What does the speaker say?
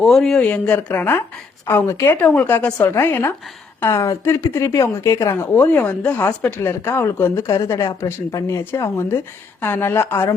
Oreo எங்கே இருக்கிறான்னா அவங்க கேட்டவங்களுக்காக சொல்கிறேன். ஏன்னா திருப்பி திருப்பி அவங்க கேட்குறாங்க. ஓரியோ வந்து ஹாஸ்பிட்டலில் இருக்கா, அவளுக்கு வந்து கருத்தடை ஆப்ரேஷன் பண்ணியாச்சு. அவங்க வந்து நல்லா 6